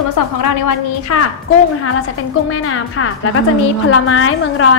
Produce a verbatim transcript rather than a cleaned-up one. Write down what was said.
ส่วนผสมของเราในวันนี้ค่ะ กุ้งนะคะ เราใช้เป็นกุ้งแม่น้ำค่ะ แล้วก็จะมีผลไม้เมืองร้อน